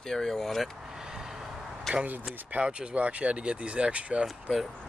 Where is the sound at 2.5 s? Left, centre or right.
Right.